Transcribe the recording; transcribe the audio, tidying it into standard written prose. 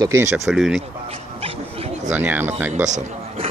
Tudok én se fölülni. Az anyámat megbaszom.